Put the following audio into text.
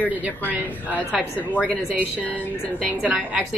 To different types of organizations and things, and I actually